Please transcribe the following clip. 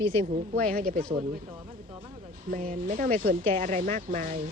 ใส่หูควาย เฮาอย่าไปสน ไปต่อมัน ไปต่อมัน เฮาก็ แม่น ไม่ต้องไปสนใจอะไรมากมาย